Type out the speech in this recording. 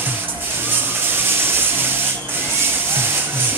(no speech)